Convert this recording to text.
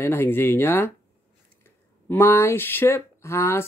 Đấy là hình gì nhá. My shape has.